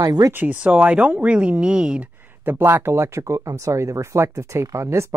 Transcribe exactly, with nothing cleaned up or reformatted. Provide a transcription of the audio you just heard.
My Ritchey, so I don't really need the black electrical, I'm sorry, the reflective tape on this.